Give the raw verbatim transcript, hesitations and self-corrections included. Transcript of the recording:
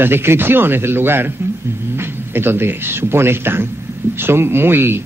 Las descripciones del lugar en donde se supone están son muy